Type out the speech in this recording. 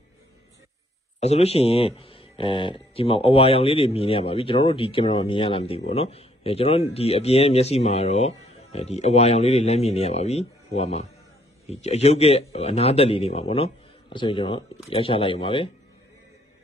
အဲဆိုလို့ရှိရင်အဲဒီမှာအဝါရောင်လေးတွေမြင်နေရပါပြီ။ကျွန်တော်တို့ဒီကင်မရာမှာမြင်ရလားမသိဘူးပေါ့နော်။ကျွန်တော်ဒီအပြင်မျက်စိမှာတော့ဒီအဝါရောင်လေးတွေလမ်းမြင်နေရပါပြီ။ဟိုမှာဒီအရုပ်ရဲ့အနားသတ်လေးတွေမှာပေါ့နော်။အဲဆိုရင်ကျွန်တော်ရိုက်ချလိုက်ရုံပါပဲ။